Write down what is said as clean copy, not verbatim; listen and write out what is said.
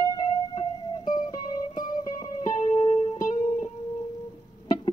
(no speech)